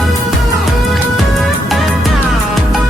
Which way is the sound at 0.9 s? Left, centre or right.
Centre.